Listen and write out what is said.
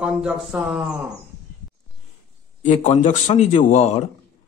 Conjunction. A conjunction is a word.